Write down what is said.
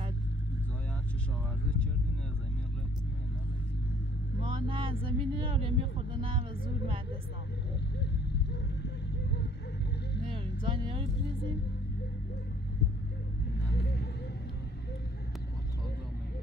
زایان کشاورزی کردین، زمین رفتیم نرفتیم؟ ما نه زمین نداریم، یه خورده نه و زور مهندسام. نداریم جای نداریم بریزیم؟ نه، ما تازه.